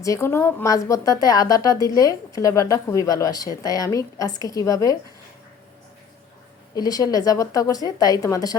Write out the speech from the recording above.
যে কোনো মাছ ভর্তাতে আদাটা দিলে ফ্লেভারটা খুবই ভালো আসে। তাই আমি আজকে কিভাবে ইলিশের লেজা ভর্তা করছি তাই তোমাদের সাথে।